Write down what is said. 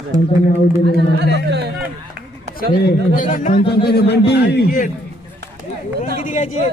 Panchane out दिलेला आहे. पंचांकडे बंटी.